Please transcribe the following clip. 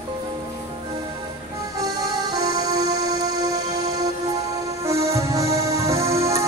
(no speech)